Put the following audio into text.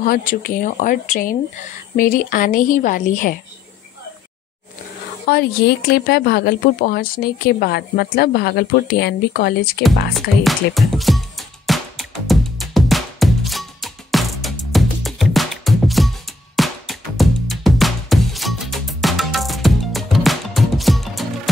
पहुंच चुकी हूँ और ट्रेन मेरी आने ही वाली है। और ये क्लिप है भागलपुर पहुंचने के बाद, मतलब भागलपुर TNB college के पास का ये क्लिप है।